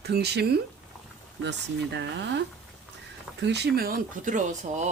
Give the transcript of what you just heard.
등심 넣습니다. 등심은 부드러워서.